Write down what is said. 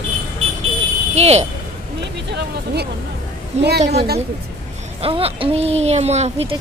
के? म त खेल्छु। अँ, म आफै त।